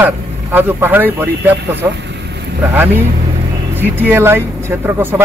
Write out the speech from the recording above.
आज पहाडैभरि व्याप्त छ र हामी जीटीएलाई क्षेत्रको सभा।